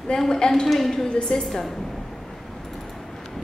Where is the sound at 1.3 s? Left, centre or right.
Left.